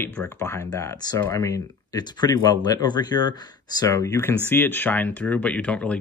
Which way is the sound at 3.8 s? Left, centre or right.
Left.